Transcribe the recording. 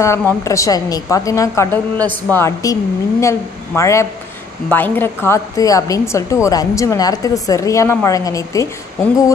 மாம் treasure. இன்னைக்கு பார்த்தீங்கன்னா கடலூரில் சும்மா அடி மின்னல் மழை, பயங்கர காற்று அப்படின்னு சொல்லிட்டு ஒரு 5 மணி நேரத்துக்கு சரியான மழைங்க நேற்று. உங்கள் ஊர்.